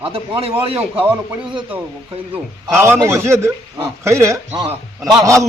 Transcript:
હા, તો પાણી વાળી હું ખાવાનું પડ્યું છે તો ખાઈને જોઉં. ખાવાનું હશે જ, ખાઈ રે. અને હાથ.